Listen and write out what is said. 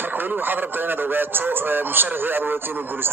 Marka weli waxaad rabtaa inaad ogaato musharaxii aad wadatay inuu guulaysto.